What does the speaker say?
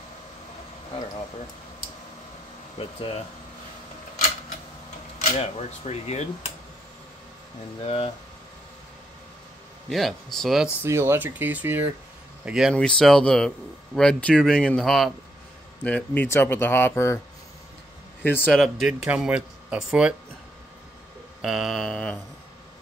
Powder hopper. But yeah, it works pretty good. And yeah, so that's the electric case feeder. Again, we sell the red tubing and the hop that meets up with the hopper. His setup did come with a foot.